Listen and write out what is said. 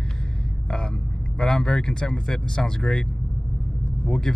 But I'm very content with it. It sounds great. We'll give